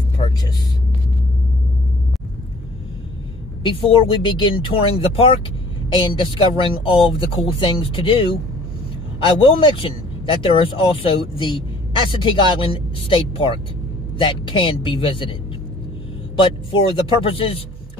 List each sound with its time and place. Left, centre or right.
3.6 s speech: left
16.3 s speech: left